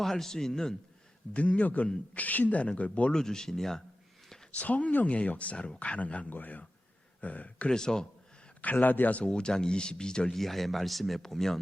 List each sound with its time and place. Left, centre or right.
0.0 s speech: centre
1.3 s speech: left
3.1 s speech: centre
4.5 s speech: left
7.7 s speech: centre
8.6 s speech: left
9.2 s speech: centre
10.4 s speech: centre